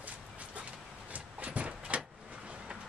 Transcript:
(no speech)